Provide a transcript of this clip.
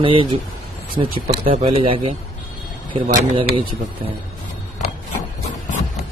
ये इसमें चिपकता है पहले जाके, फिर बाद में जाके ये चिपकता है।